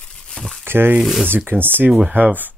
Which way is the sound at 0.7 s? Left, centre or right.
Right.